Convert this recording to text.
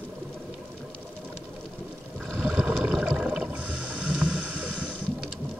(no speech)